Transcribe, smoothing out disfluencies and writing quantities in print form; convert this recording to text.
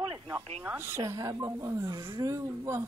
Ze hebben me een ruwe.